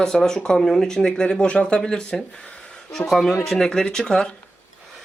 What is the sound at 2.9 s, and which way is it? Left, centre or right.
A man's voice, centre.